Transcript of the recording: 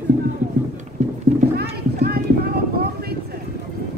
Čaj, čaj, malo bombice.